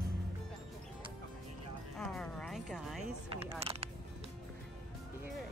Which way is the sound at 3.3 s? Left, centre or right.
Centre.